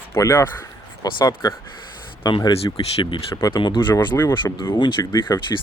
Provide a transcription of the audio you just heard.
В полях, в посадках там грязюки ще більше. Тому дуже важливо, щоб двигунчик дихав чистим.